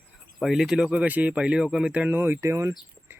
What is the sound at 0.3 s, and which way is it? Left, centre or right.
Speech, centre.